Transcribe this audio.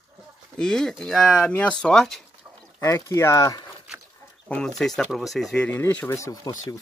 E a minha sorte é que como não sei se dá para vocês verem ali, deixa eu ver se eu consigo.